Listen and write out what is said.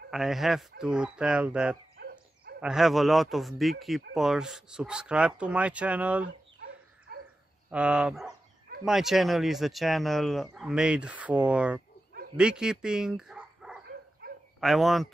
I have to tell that I have a lot of beekeepers subscribe to my channel. My channel is a channel made for beekeeping. I want